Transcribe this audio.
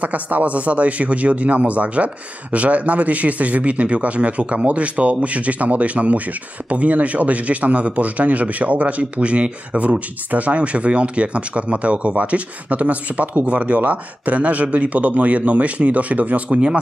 Taka stała zasada, jeśli chodzi o Dinamo Zagrzeb, że nawet jeśli jesteś wybitnym piłkarzem jak Luka Modric, to musisz gdzieś tam odejść, powinieneś odejść gdzieś tam na wypożyczenie, żeby się ograć i później wrócić. Zdarzają się wyjątki, jak na przykład Mateo Kovacic, natomiast w przypadku Gvardiola trenerzy byli podobno jednomyślni i doszli do wniosku, nie ma